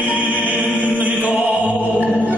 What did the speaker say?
Длинный.